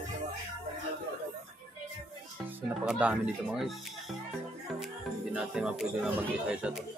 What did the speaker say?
So napakadami dito mga guys. Hindi natin mapwede na mag-isa-isa to.